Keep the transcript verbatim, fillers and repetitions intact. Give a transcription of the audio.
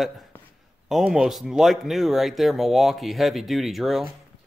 Almost like new right there, Milwaukee heavy duty drill.